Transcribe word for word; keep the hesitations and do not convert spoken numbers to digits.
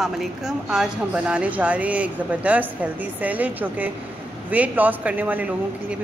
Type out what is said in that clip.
अस्सलाम। आज हम बनाने जा रहे हैं एक ज़बरदस्त हेल्दी सैलेड जो कि वेट लॉस करने वाले लोगों के लिए भी।